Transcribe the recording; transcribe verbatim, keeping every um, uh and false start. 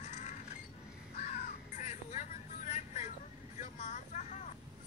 Say whoever threw that paper, your mom's a hoe.